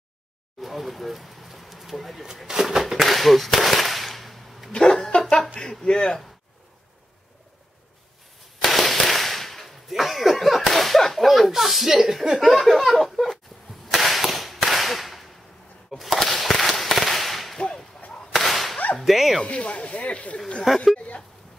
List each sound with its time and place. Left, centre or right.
0.6 s a sound: centre
2.3 s speech: centre
4.7 s chuckle: centre
5.6 s a man's voice: centre
8.5 s firecracker: centre
12.4 s laughter: centre
13.9 s whip: centre
15.9 s firecracker: centre
18.3 s whip: centre
18.9 s laughter: centre
19.4 s speech: left
20.6 s laughter: centre